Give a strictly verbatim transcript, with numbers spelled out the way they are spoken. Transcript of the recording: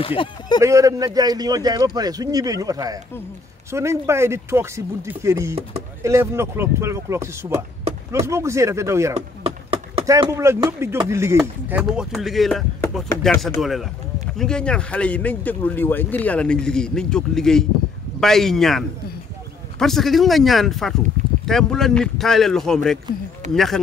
Dañoo dem na jaay li ñoo jaay ba pare, su ñibbee ñu ataaya. Soo nañ bàyyi di toog si bunti kër yi eleven o'clock, twelve o'clock si suba. Loolu su ma gisee daf daw yaram. Time boobu la ñëpp di jóg di liggéey. Time boobu waxtu liggéey la, waxtu daan sa doole la. Ñu ngi ñaan xale yi nañ déglu lii, waaye ngir Yàlla nañ liggéey, nañ jóg liggéey, bàyyi ñaan. Parce que gis nga ñaan, Fatou, time bu la nit taalee loxoom rek ñàkk.